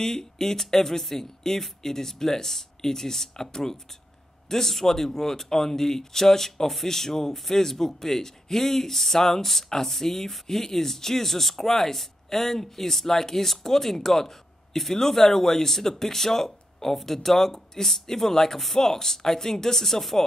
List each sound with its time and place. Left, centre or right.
0.0 s speech: centre